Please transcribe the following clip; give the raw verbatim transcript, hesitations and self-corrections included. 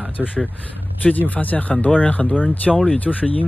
就是最近发现很多人很多人焦虑，就是因。